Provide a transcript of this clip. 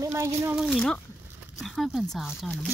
ใหม่ๆ อยู่เนาะ มื้อนี้เนาะ ให้เพื่อนสาวเจ้านะ